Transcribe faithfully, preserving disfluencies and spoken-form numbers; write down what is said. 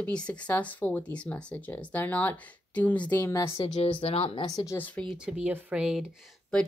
Be successful with these messages. They're not doomsday messages. They're not messages for you to be afraid, but